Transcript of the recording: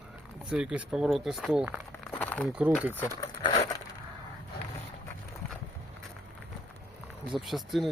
Це якийсь поворотний стол. Він крутиться. Запчастини.